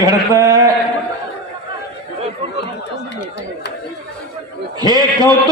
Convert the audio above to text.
घडतंय. हे कौतुक.